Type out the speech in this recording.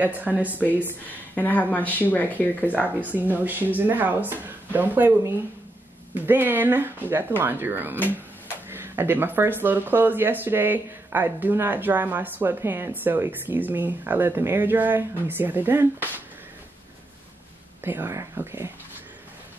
A ton of space, and I have my shoe rack here because obviously no shoes in the house. Don't play with me. Then we got the laundry room. I did my first load of clothes yesterday. I do not dry my sweatpants, so excuse me. I let them air dry. Let me see how they're done. They are, okay.